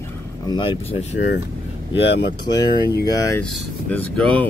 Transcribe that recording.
I'm 90% sure. Yeah, McLaren, you guys. Let's go.